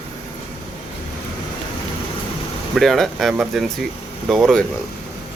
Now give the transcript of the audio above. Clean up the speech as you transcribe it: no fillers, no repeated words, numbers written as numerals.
ഇവിടെയാണ് emergency door വരുന്നത്.